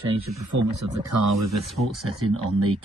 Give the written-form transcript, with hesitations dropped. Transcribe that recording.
Change the performance of the car with a sports setting on the